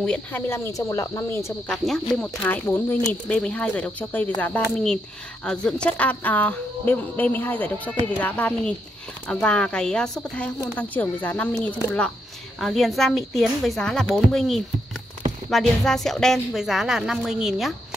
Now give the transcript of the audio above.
Nguyễn 25.000 cho một lọ, 50.000 cho một cặp nhé. B1 Thái 40.000, B12 giải độc cho cây với giá 30.000. Dưỡng chất B12 giải độc cho cây với giá 30.000. Và cái Super Thái hormone tăng trưởng với giá 50.000 cho một lọ. Liền da Mỹ Tiến với giá là 40.000. Và liền da sẹo đen với giá là 50.000 nhé.